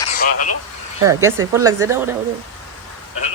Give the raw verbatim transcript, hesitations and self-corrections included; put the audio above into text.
Hello. হ্যাঁ, গেছে, phone লাগছে না, ওরে ওরে।